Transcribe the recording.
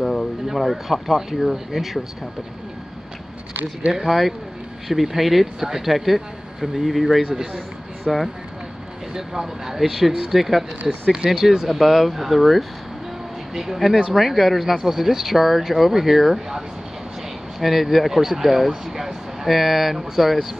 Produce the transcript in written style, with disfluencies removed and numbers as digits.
So you want to talk to your insurance company. This vent pipe should be painted to protect it from the UV rays of the sun. It should stick up to 6 inches above the roof. And this rain gutter is not supposed to discharge over here. And it, of course it does. And so it's